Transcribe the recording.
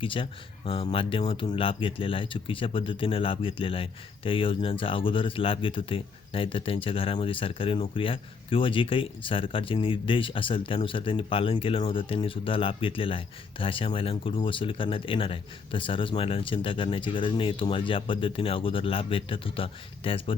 चुकीच्या माध्यमातून लाभ घेतलेला आहे, चुकीच्या पद्धतीने लाभ घेतलेला आहे. त्या योजनांचा अगोदरच लाभ घेत होते, नाहीतर त्यांच्या घरामध्ये सरकारी नोकरी आहे किंवा जे काही सरकारचे निर्देश असेल त्यानुसार त्यांनी पालन केलं नव्हतं, त्यांनीसुद्धा लाभ घेतलेला आहे. तर अशा महिलांकडून वसुली करण्यात येणार आहे. तर सर्वच महिलांना चिंता करण्याची गरज नाही. तुम्हाला ज्या पद्धतीने अगोदर लाभ भेटत होता त्याच.